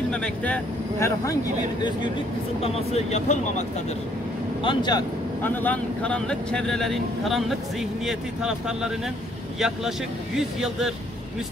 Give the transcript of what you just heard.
Edilmemekte, herhangi bir özgürlük kısıtlaması yapılmamaktadır. Ancak anılan karanlık çevrelerin karanlık zihniyeti taraftarlarının yaklaşık 100 yıldır